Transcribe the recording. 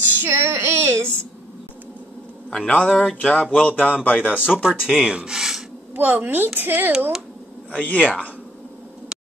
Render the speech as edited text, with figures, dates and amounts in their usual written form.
Sure is. Another job well done by the super team. Well, me too. Yeah.